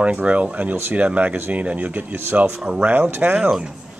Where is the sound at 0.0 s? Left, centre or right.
Right.